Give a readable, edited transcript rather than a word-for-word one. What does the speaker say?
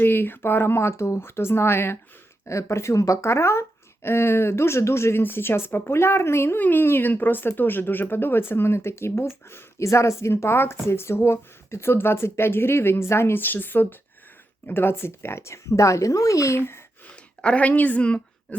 По аромату, хто знає, парфюм Бакара. Дуже-дуже він зараз популярний. Ну і мені він просто теж дуже подобається. У мене такий був. І зараз він по акції всього 525 гривень замість 625. Далі. Ну і організм.